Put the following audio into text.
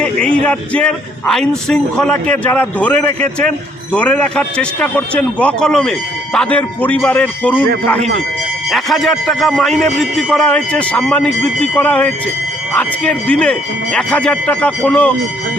এই রাজ্যের আইন শৃঙ্খলাকে যারা ধরে রেখেছেন, ধরে রাখার চেষ্টা করছেন বকলমে, তাদের পরিবারের করুণ কাহিনী। 1000 টাকা মাইনে বৃদ্ধি করা হয়েছে, সাম্মানিক বৃদ্ধি করা হয়েছে। আজকের দিনে 1000 টাকা কোনো